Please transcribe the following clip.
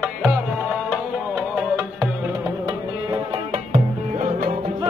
Yaramazdır.